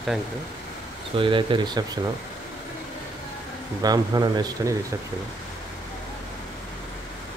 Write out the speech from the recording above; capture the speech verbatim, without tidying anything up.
Tank. So ఇదైతే reception, బ్రాహ్మణ NEFT అని రిసెప్షన్.